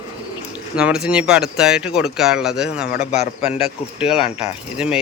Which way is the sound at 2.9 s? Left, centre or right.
Left.